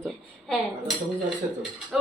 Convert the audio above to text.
হ্যাঁ। কাঁটা চামচ আছে তো।